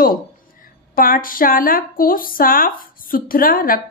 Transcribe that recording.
पाठशाला को साफ सुथरा रखो।